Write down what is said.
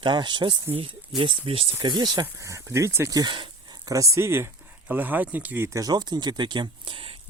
Та щось в ній є більш цікавіше. Подивіться, які красиві, елегантні квіти, жовтенькі такі.